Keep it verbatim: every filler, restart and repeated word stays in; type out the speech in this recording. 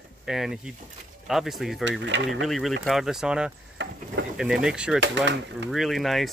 And he obviously he's very, really, really, really proud of the sauna. And they make sure it's run really nice.